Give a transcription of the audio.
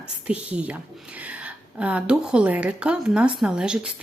Стихія. До холерика в нас належить.